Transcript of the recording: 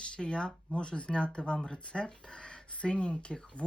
Ще я можу зняти вам рецепт синеньких.